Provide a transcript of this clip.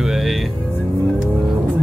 A.